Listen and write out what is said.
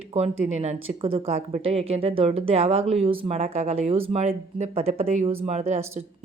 ಇಟ್ಕೊತೀನಿ ನಾನು ಚಿಕ್ಕದಕ್ಕೆ ಹಾಕ್ಬಿಟ್ಟೆ. ಏಕೆಂದರೆ ದೊಡ್ಡದು ಯಾವಾಗಲೂ ಯೂಸ್ ಮಾಡೋಕ್ಕಾಗಲ್ಲ. ಯೂಸ್ ಮಾಡಿದ್ದೆ ಪದೇ ಪದೇ ಯೂಸ್ ಮಾಡಿದ್ರೆ ಅಷ್ಟು.